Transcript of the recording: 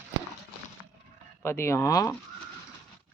பதியம்.